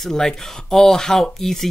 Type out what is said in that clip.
Like, oh, how easy